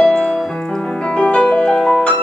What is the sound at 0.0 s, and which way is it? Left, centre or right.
Music, centre.